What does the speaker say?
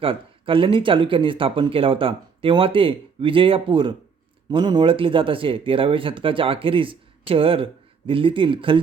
कल्याणी चालुक्यांनी स्थापन केला होता. तेव्हा ते विजयापूर म्हणून ओळखले जात असे. 13व्या शतकाच्या अखेरीस शहर दिल्लीतील.